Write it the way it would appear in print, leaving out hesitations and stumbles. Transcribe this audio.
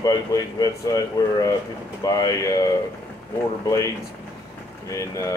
Bayou Blades website where people can buy order blades and.